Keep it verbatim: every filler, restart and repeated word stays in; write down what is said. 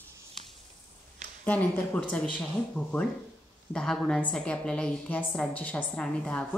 त्यानंतर पुढचा विषय आहे भूगोल. दहा गुणांसाठी आपल्याला इतिहास, राज्यशास्त्र आणि दहा गुण.